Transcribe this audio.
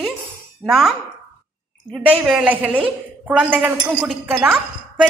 நாம் இடைவேளைகளில் குழந்தைகளுக்கும் குடிக்கலாம்.